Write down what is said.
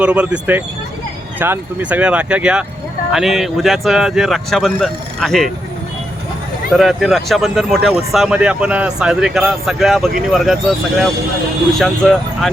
बरोबर दिसते. छान, तुम्ही सगळ्या राख्या घ्या आणि उद्याचं जे रक्षाबंधन आहे तर ते रक्षाबंधन मोठ्या उत्साहामध्ये आपण साजरे करा. सगळ्या भगिनी वर्गाचं, सगळ्या पुरुषांचं आणि.